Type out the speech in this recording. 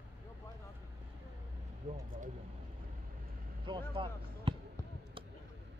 John, ajde. John Starks.